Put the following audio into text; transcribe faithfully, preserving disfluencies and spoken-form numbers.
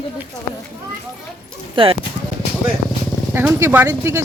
তাই এখন কি বাড়ির দিকে?